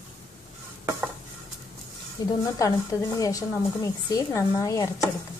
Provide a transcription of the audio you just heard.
ഇതൊന്ന് തണുത്തതിന് ശേഷം നമുക്ക് മിക്സിയിൽ നന്നായി അരച്ചെടുക്കാം.